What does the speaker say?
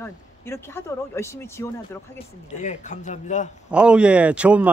이렇게 하도록 열심히 지원하도록 하겠습니다. 예, 감사합니다. 아우, 예, 좋은.